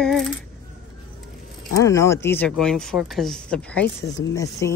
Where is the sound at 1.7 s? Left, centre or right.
Centre.